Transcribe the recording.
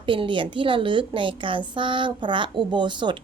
เป็นเหรียญที่ระลึกในการสร้างพระอุโบสถ